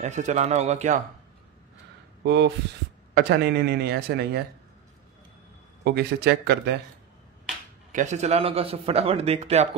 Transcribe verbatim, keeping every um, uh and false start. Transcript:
ऐसे चलाना होगा क्या? वो अच्छा नहीं नहीं नहीं नहीं ऐसे नहीं है। ओके इसे चेक करते हैं कैसे चलाना होगा, सब फटाफट देखते हैं आपको।